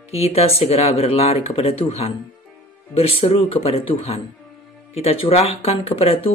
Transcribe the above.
Kita segera berlari kepada Tuhan, berseru kepada Tuhan. Kita curahkan kepada